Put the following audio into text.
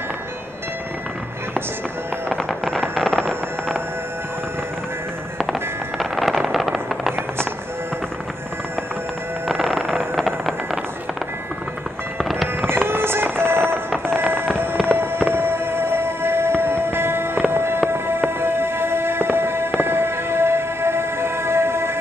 Music of the past. Music of the past. Music of the past.